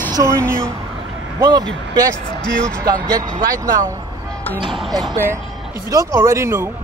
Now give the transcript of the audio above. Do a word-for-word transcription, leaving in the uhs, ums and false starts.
Showing you one of the best deals you can get right now in Epe. If you don't already know,